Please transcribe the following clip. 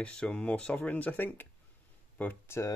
Some more sovereigns, I think. But